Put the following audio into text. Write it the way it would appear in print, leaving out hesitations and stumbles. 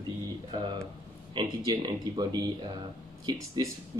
The antigen antibody kits. This